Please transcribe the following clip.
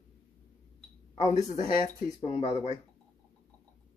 Oh, this is a half teaspoon, by the way.